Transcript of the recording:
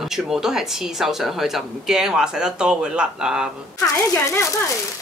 全部都係刺繡上去，就唔驚話洗得多會甩啊。下一樣咧，我都係。